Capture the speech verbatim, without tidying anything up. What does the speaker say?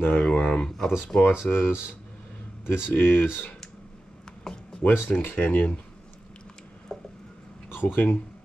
No um, other spices. This is Western Kenyan cooking.